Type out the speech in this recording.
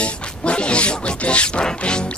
What is it with this burping?